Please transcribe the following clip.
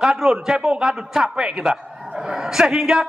Kadrun, cebong, kadrun, capek kita. Sehingga